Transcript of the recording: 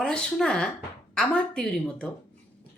পড়াশোনা আমার থিওরি মতো।